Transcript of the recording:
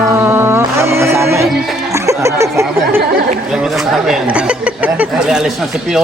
Kasama eh. Lagi na sa akin. Ali-alis na si Pio.